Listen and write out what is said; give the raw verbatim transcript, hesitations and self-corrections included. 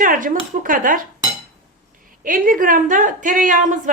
Harcımız bu kadar. elli gram da tereyağımız var.